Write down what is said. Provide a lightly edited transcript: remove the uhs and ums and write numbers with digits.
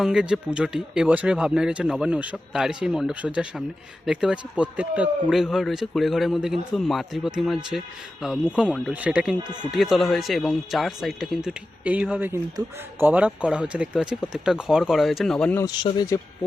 সঙ্গের যে পুজোটি এবছরের ভাবনায় রয়েছে নবান্ন উৎসব, তারই সেই মণ্ডপসজ্জার সামনে দেখতে পাচ্ছি প্রত্যেকটা কুড়ে ঘর রয়েছে। কুড়ে ঘরের মধ্যে কিন্তু মাতৃ প্রতিমার যে মুখমণ্ডল সেটা কিন্তু ফুটিয়ে তোলা হয়েছে এবং চার সাইডটা কিন্তু ঠিক এইভাবে কিন্তু কভার আপ করা হচ্ছে। দেখতে পাচ্ছি প্রত্যেকটা ঘর করা হয়েছে। নবান্ন উৎসবে যে